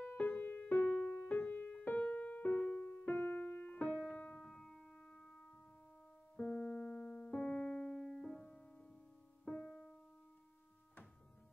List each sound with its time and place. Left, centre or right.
0.1 s music: left; by 9.9 s centre